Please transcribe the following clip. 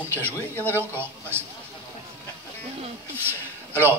Qui a joué, il y en avait encore. Alors,